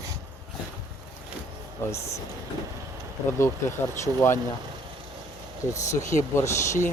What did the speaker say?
Ось продукти харчування. Тут сухі борщі.